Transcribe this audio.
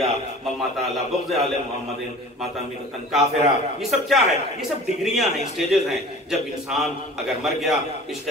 मम्माता ला बुग़्ज़ आले मुहम्मदिन माता मीततन काफिरा। ये सब क्या है? ये सब डिग्रियां हैं, स्टेजेस हैं। जब इंसान अगर मर गया इश्क।